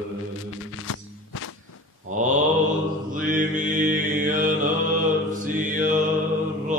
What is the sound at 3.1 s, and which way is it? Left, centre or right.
Mantra, right.